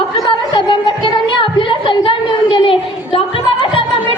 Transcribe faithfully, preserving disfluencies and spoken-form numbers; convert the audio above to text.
Doctor Babasaheb आंबेडकरांनी आपल्याला संविधान मिळवून दिले. डॉक्टर बाबासाहेब.